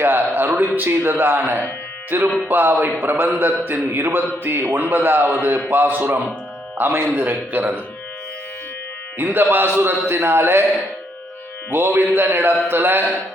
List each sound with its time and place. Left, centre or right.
0.0 s a sound: right
0.8 s a man's voice: right
9.1 s a man's voice: right
10.1 s a man's voice: right
11.7 s a man's voice: right